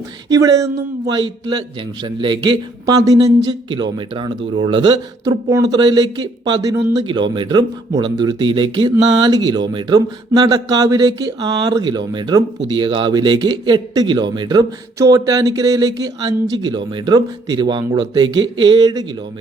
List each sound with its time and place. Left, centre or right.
0.3 s a man's voice: centre